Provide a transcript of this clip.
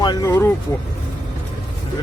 Групу.